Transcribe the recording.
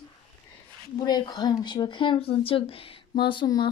Buraya koymuş. Bakar mısınız? Çok masum masum.